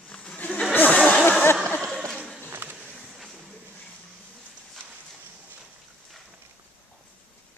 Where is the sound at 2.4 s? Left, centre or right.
Right.